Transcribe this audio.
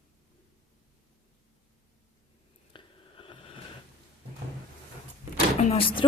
У нас.